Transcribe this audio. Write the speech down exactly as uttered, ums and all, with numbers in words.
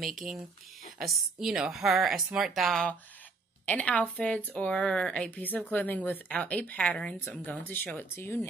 Making a, you know, her a smart doll, an outfit or a piece of clothing without a pattern. So I'm going to show it to you now.